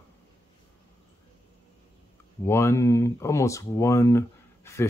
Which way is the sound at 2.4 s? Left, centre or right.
Centre.